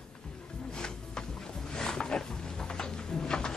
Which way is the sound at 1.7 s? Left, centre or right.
Centre.